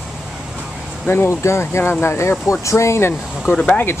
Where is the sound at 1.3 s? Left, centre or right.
Left.